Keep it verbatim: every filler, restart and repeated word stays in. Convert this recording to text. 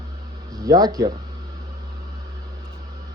Якір.